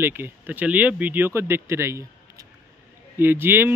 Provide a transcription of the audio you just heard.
लेके। तो चलिए वीडियो को देखते रहिए। ये GM।